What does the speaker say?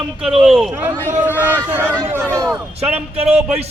કરો, શરમ કરો ભાઈ.